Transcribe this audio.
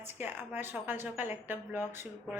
আজকে আবার সকাল সকাল একটা ব্লগ শুরু করে।